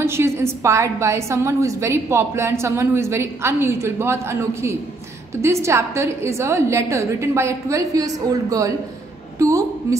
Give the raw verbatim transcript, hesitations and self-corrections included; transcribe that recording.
She is inspired by, someone who is very popular and someone who is very unusual, बहुत अनोखी। तो this chapter is a letter written by a twelve years old girl to.